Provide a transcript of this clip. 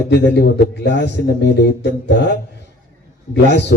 ಮಧ್ಯದಲ್ಲಿ ಒಂದು ಗ್ಲಾಸಿನ ಮೇಲೆ ಇದ್ದಂತ ಗ್ಲಾಸು.